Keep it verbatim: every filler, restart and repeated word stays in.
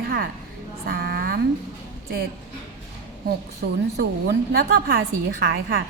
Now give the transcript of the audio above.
ค่ะ สาม เจ็ด หก ศูนย์ ศูนย์ แล้วก็ภาษีขายค่ะ